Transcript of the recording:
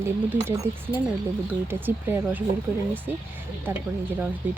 লেবু দুইটা দেখছিলেন, ওই লেবু দুইটা চিপড়ে রস বের করে নিছি। তারপরে এই যে রস দুইটা।